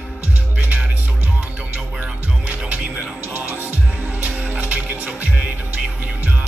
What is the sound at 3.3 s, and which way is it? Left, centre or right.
Music, right.